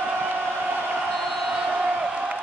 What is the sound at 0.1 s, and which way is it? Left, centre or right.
Chant, right.